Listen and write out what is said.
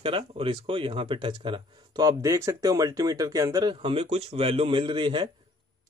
करा और इसको यहाँ पे टच करा, तो आप देख सकते हो मल्टीमीटर के अंदर हमें कुछ वैल्यू मिल रही है।